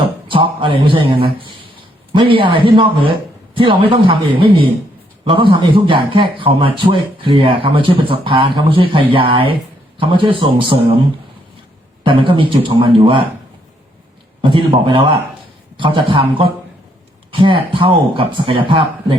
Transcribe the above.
ช็อกอะไรไม่ใช่อย่างนั้นนะ ไม่มีอะไรที่นอกเหนือที่เราไม่ต้องทำเองไม่มี เราต้องทำเองทุกอย่างแค่เขามาช่วยเคลียร์เขามาช่วยเป็นสะพานเขามาช่วยขยายเขามาช่วยส่งเสริม แต่มันก็มีจุดของมันอยู่ว่า บางที่เราบอกไปแล้วว่า เขาจะทำก็ แค่เท่ากับศักยภาพใน